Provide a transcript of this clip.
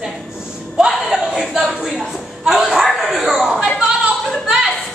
Why the devil camest thou between us? I will hurt your arm. I thought all for the best.